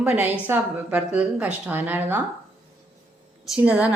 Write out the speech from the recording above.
ரொம்ப நைஸாக பரத்துறதுக்கும் கஷ்டம். அதனால தான் சின்னதாக.